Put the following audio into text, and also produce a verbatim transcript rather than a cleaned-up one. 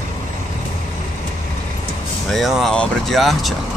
Aí é uma obra de arte, ó.